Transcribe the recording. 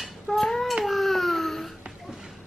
Bola.